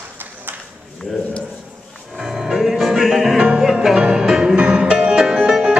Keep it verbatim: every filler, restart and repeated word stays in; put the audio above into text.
Yeah. Makes me work all day.